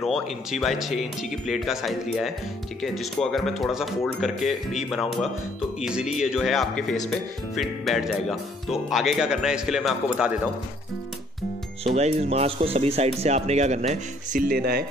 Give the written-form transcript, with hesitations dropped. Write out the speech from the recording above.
9 इंची बाय 6 इंची की प्लेट का साइज़ लिया है, ठीक है, जिसको अगर मैं थोड़ा सा फोल्ड करके भी बनाऊंगा तो ईजिली ये जो है आपके फेस पे फिट बैठ जाएगा। तो आगे क्या करना है इसके लिए मैं आपको बता देता हूँ। सो गाइस, इस मास्क को सभी साइड से आपने क्या करना है, सिल लेना है।